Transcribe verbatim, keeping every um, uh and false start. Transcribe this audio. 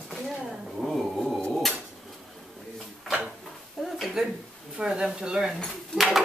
Yeah. Ooh, ooh, ooh. Well, that's a good for them to learn.